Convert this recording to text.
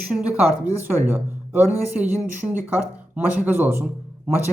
Düşündüğü kartı bize söylüyor. Örneğin seyircinin düşündüğü kart maça kız olsun. Maça.